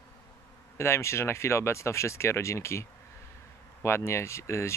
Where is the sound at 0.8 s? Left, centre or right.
Left.